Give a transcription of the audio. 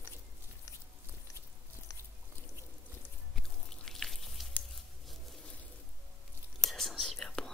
Ça sent super bon.